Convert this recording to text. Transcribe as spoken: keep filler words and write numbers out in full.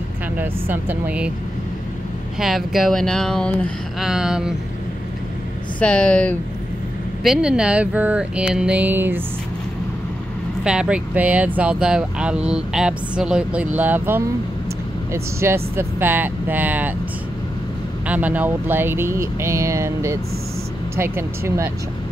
Kind of something we have going on. Um, so bending over in these fabric beds, although I l- absolutely love them, it's just the fact that I'm an old lady and it's taking too much.